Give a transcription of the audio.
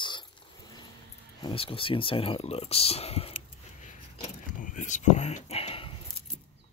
Now let's go see inside how it looks. Move this part.